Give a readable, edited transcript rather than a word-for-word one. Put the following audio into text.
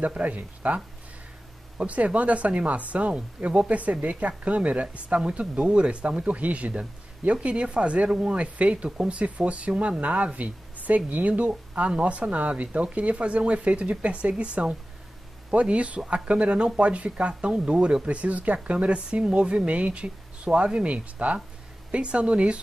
Pra gente, tá? Observando essa animação, eu vou perceber que a câmera está muito dura, está muito rígida. E eu queria fazer um efeito como se fosse uma nave seguindo a nossa nave. Então eu queria fazer um efeito de perseguição. Por isso, a câmera não pode ficar tão dura, eu preciso que a câmera se movimente suavemente, tá? Pensando nisso,